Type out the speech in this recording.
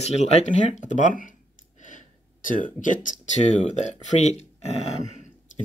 This little icon here at the bottom to get to the free.